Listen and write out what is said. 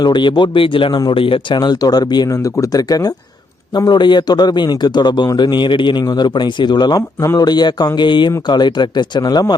நம்மளுடைய போட் பேஜில் நம்மளுடைய சேனல் தொடர்பு எண் வந்து கொடுத்துருக்காங்க. நம்மளுடைய தொடர்பு எண்ணுக்கு தொடர்பு கொண்டு நேரடியாக நீங்கள் வந்து விற்பனை செய்து கொள்ளலாம். நம்மளுடைய காங்கேயம் காலை டிராக்டர் சேனலை.